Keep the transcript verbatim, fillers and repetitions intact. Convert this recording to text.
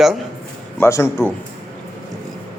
Version two.